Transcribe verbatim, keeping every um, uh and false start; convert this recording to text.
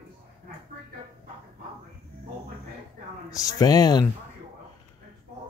And I freaked out the fucking public, pulled my pants down on your Sven. honey oil, and exposed.